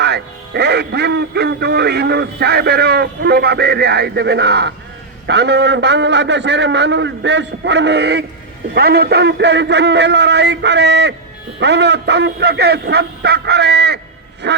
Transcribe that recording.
এই ডিম কিন্তু ইউনূস সাহেবেরও কোনোভাবে রেহাই দেবে না। কারণ বাংলাদেশের মানুষ দেশপ্রেমিক, গণতন্ত্রের জন্য লড়াই করে, গণতন্ত্রকে শ্রদ্ধা করে।